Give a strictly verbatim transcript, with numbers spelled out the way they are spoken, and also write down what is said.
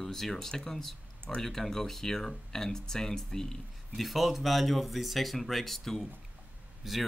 zero seconds, or you can go here and change the default value of the section breaks to zero.